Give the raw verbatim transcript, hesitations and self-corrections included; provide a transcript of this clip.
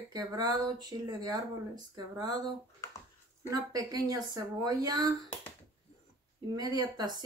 Quebrado, chile de árboles quebrado, una pequeña cebolla y media tacita.